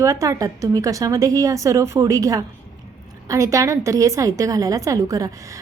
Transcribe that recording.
किंवा ताटात तुम्ही कशामध्येही या सर्व फोडी घ्या आणि त्यानंतर हे साहित्य घालायला चालू करा.